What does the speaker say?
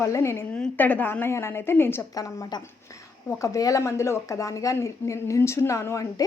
వల్ల నేను ఎంతటి దాన్నయ్యానని అయితే నేను చెప్తానమాట. 1000 మందిలో ఒక్కదానిగా నించున్నాను అంటే.